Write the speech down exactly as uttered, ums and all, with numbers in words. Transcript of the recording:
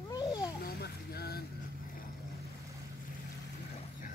Non, Marianne.